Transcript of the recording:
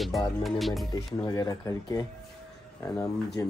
बाद मैंने मेडिटेशन वगैरह करके एंड हम जिम।